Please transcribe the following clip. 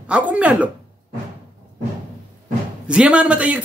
አቁሜያለሁ። ዜማን መጠየቅ።